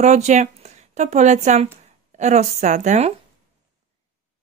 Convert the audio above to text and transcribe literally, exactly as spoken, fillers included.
Ogrodzie, to polecam rozsadę.